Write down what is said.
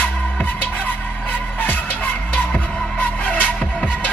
(no speech)